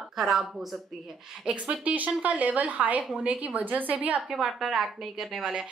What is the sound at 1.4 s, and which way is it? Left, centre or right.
A woman's voice, right.